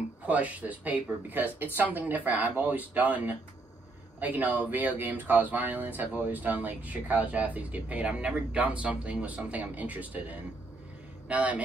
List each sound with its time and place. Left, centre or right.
0.3 s a man's voice: centre